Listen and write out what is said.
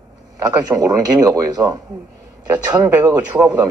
약간 좀 오르는 기미가 보여서 제가 1,100억을 추가 부담.